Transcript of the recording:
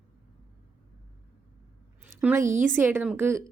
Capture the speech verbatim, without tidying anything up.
നമ്മൾ ഈസി ആയിട്ട് നമുക്ക്.